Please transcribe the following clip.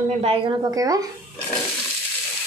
ଆମେ ବାଇଗଣ ପକାଇବା।